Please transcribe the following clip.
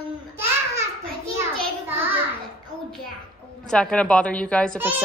That has to be outside. Oh, Jack. Is that going to bother you guys if it's